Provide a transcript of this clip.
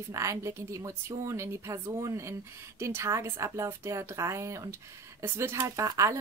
Einblick in die Emotionen, in die Personen, in den Tagesablauf der drei. Und es wird halt bei allem